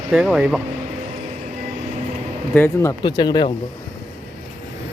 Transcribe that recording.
പ്രത്യേക വൈബാണ്, പ്രത്യേകിച്ച് നട്ടുച്ചങ്ങടെ ആകുമ്പോൾ.